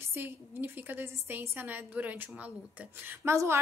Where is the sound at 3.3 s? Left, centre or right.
Right.